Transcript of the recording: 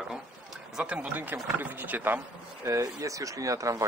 Za tym budynkiem, który widzicie tam, jest już linia tramwajowa.